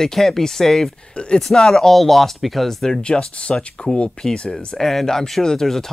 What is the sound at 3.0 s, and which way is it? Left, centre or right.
Speech, left.